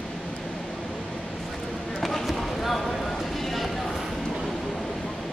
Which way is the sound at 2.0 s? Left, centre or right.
Centre.